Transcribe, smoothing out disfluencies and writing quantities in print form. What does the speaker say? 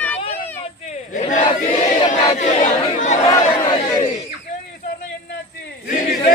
விசாரணை என்னாச்சு?